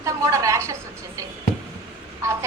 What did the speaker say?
కూడా ర్యాషెస్ వచ్చేసాయి. ఆ.